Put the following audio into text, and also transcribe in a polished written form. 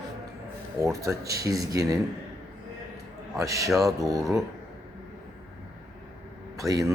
Orta çizginin aşağı doğru payını.